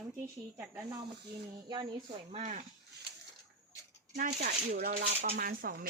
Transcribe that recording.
ที่ชี้จากด้านนอกเมื่อกี้นี้ ยอดนี้สวยมาก น่าจะอยู่ราวๆประมาณ2 เม